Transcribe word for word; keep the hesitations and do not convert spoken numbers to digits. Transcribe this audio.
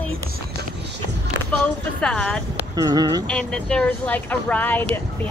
Faux facade, Mm-hmm. and that there's like a ride behind.